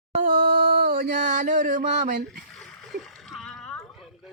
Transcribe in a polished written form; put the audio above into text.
ഓ, ഞാനൊരു മാമൻ.